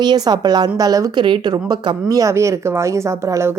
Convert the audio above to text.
சாப்பிடலாம். அந்த அளவுக்கு ரேட்டு ரொம்ப கம்மியாகவே இருக்குது வாங்கி சாப்பிட்ற அளவுக்கு.